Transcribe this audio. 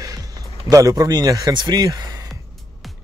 Далі управління hands-free.